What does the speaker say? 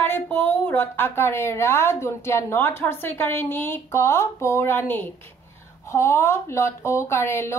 পৌ, রত আকাৰে ৰা, দন্তীয়া ন হ্ৰস্বইকাৰে নি ক, পৌৰাণিক। হ লত ঔকাৰে।